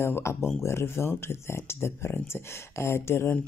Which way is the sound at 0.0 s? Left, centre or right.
Left.